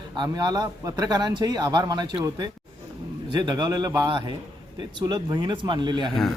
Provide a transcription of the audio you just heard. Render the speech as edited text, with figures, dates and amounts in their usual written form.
आम्हाला पत्रकारांचेही आभार मानायचे होते. जे दगावलेलं बाळ आहे ते चुलत बहीणच मानलेली आहे.